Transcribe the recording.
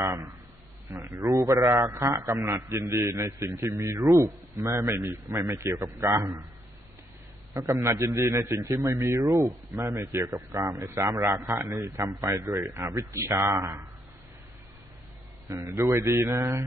ม รูปราคะกำหนัดยินดีในสิ่งที่มีรูปแม้ไม่เกี่ยวกับกาม แล้วกำหนัดยินดีในสิ่งที่ไม่มีรูปแม้ไม่เกี่ยวกับกามไอ้สามราคะนี้ทำไปด้วยอวิชชา ดูให้ดีนะ